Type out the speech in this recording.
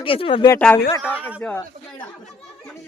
ટોકીસમાં બેઠા આવ્યો, ટોકીસ જો.